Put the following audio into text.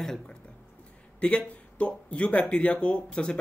Help करता है, ठीक है। तो you bacteria को सबसे